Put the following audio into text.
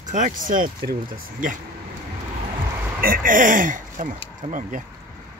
Kaç saattir buradasın? Gel. Tamam, tamam gel.